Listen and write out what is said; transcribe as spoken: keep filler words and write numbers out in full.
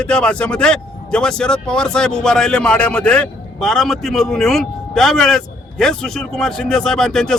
त्या भाषेमध्ये जेव्हा शरद पवार साहेब उभा राहिले माढ्यामध्ये बारामतीमधून येऊन, त्यावेळेस हे सुशील कुमार शिंदे साहेब आणि त्यांचे.